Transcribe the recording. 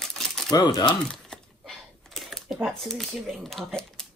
Well done. You're about to lose your ring poppet.